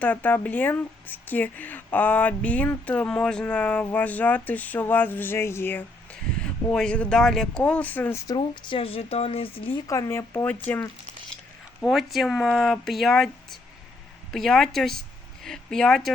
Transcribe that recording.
Таблетки, а бінт можна вважати, що у вас вже є. Ось далі колесо, інструкція, жетони з ліками, потім 5 ось. 5.